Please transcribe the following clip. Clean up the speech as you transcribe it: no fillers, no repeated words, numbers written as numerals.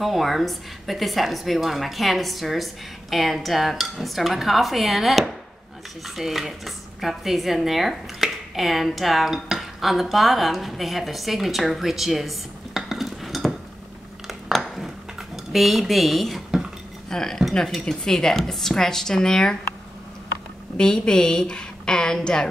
Forms, but this happens to be one of my canisters, and I store my coffee in it. Let's just see, I just drop these in there. And on the bottom, they have their signature, which is BB. I don't know if you can see that, it's scratched in there. BB, and